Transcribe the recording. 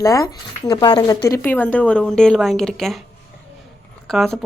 இங்கே பாருங்கள், திருப்பி வந்து ஒரு உண்டியல் வாங்கியிருக்கேன். காசு.